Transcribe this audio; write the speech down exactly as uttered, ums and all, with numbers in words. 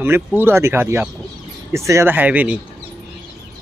हमने पूरा दिखा दिया आपको, इससे ज़्यादा हाईवे नहीं।